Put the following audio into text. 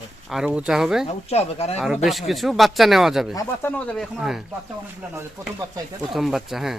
আরো উঁচা হবে। হ্যাঁ, উচ্চ হবে, কারণ আরো বেশ কিছু বাচ্চা নেওয়া যাবে। হ্যাঁ, বাচ্চা নেওয়া যাবে এখন। বাচ্চা অনেকগুলো নেওয়া যাবে। প্রথম বাচ্চা এটা তো? প্রথম বাচ্চা, হ্যাঁ।